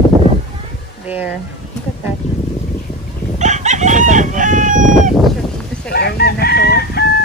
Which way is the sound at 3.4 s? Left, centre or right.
Right.